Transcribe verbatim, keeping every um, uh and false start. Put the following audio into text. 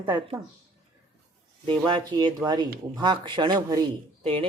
म्हणतायत ना, देवाची ये द्वारी उभा क्षणभरी तेणे.